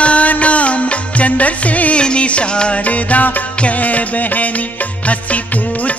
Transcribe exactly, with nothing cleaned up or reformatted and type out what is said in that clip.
नाम चंद्रसेनी शारदा कै बहनी। हसी पूछ।